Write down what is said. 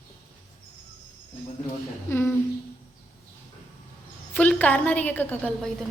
ಬಂದರೆ ಓಕೆ. ಹ್ಞೂ, ಫುಲ್ ಕಾರ್ನರಿಗೆ ಹಾಕೋಕ್ಕಾಗಲ್ವ ಇದನ್ನು?